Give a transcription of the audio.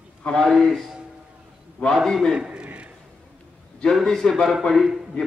हमारी इस वादी में जल्दी से बर्फ पड़ी, ये।